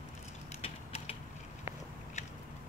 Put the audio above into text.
(no speech)